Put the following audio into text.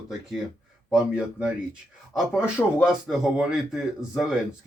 Таки пам'ятна річ. А про що, власне, говорити з Зеленським?